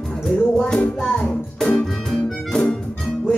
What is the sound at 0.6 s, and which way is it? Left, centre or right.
Music, centre.